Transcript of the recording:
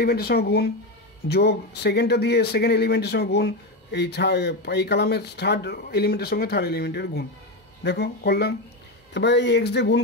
এলিমেন্টের সঙ্গে গুণ, যোগ সেকেন্ডটা দিয়ে সেকেন্ড এলিমেন্টের সঙ্গে গুণ, এই কলামের থার্ড এলিমেন্টের সঙ্গে থার্ড এলিমেন্টের গুণ। দেখো করলাম। তারপরে এই এক্স দিয়ে গুণ।